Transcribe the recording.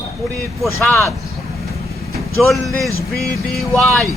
পুরীর প্রসাদ 40 BDY।